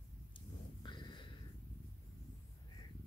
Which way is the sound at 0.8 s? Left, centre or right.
Centre.